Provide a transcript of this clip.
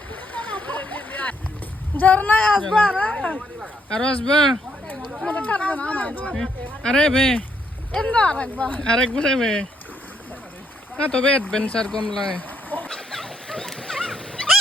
Jharna asba aro? Aro asba? Are be. Emna arekbar. Arekbar ebe. Na, tobe adventure gom lage.